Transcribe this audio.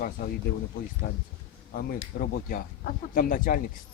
Де вони по інстанціях. А ми роботяги. Там начальник.